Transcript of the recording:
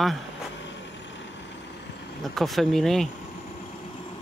Do Coffee Mili.